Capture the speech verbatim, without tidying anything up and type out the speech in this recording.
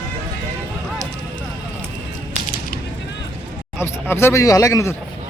Afsar by, ಇವು ಹಲಾಗಿನದು.